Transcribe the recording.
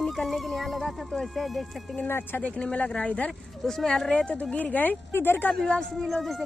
निकलने के लिए यहाँ लगा था, तो ऐसे देख सकते हैं कितना अच्छा देखने में लग रहा है इधर। तो उसमें हल रहे थे तो गिर गए। इधर का भी आप सभी लोग।